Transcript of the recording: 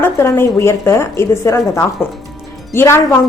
திறனை உயர்த்த இது சிறந்ததாகும். இறால் வாங்க.